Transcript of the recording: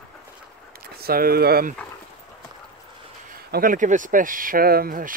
So I'm going to give its best